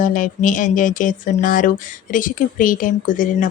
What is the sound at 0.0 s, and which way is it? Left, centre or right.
Speech, left.